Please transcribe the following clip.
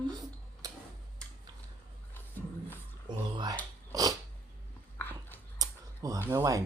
โอ้ย โอ้ยไม่ไหว